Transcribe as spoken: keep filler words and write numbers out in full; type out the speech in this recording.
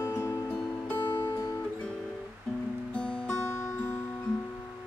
(no speech)